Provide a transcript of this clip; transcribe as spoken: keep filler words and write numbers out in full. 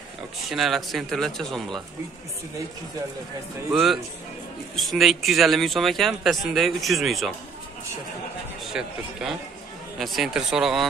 Kichkinaroq sentrlarcha so'm bular? Bu üstünde iki yüz elli, pastda Bu üstünde ikki yuz ellik ming so'm ekan, pastida uch yuz ming so'm. Ishlab turibdi. Ishlab turibdi. Ha? Sentr so'ragan.